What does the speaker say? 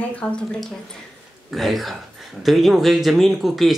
घाई खाल थपड़े क्या। घाई खाल। तो यूं के जमीन को के।